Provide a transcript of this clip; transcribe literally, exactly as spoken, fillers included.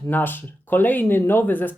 Nasz kolejny nowy zestaw.